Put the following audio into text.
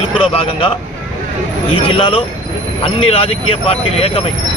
పిలుపులో భాగంగా ఈ జిల్లాలో అన్ని రాజకీయ పార్టీలు ఏకమై.